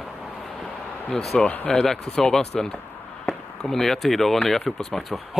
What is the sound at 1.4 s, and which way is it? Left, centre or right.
Speech, left.